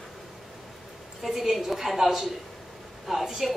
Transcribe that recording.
在这边你就看到是这些。